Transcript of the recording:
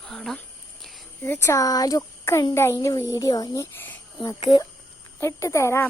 പാടം. ഇത് ചാലൊക്കെ ഉണ്ട്. അതിന്റെ വീഡിയോ ഇനി നിങ്ങൾക്ക് ഇട്ട് തരാം.